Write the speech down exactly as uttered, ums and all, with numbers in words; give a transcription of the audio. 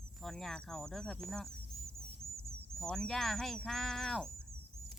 ถอนหญ้าเขาเด้อค่ะพี่น้อง ถอนหญ้าให้ข้าว